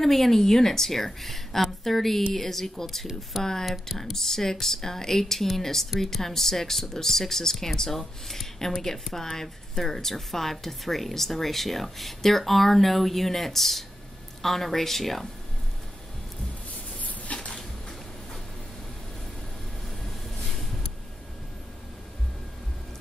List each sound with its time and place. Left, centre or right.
0.0 s a woman's voice: centre
3.3 s speech: centre
4.0 s a woman's voice: centre
17.5 s a sound: left